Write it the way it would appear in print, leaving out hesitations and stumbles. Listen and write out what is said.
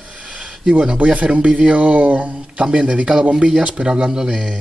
Y bueno, voy a hacer un vídeo también dedicado a bombillas, pero hablando de